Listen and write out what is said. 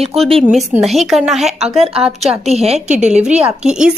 बिल्कुल भी मिस नहीं करना है अगर आप चाहती हैं कि डिलीवरी आपकी।